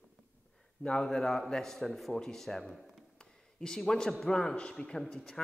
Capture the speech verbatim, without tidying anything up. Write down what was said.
Now there are less than forty-seven. You see, once a branch becomes detached,